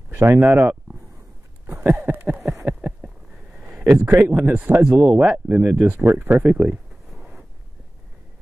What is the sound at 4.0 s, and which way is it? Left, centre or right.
Speech, right.